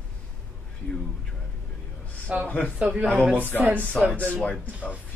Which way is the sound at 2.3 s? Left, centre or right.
Right.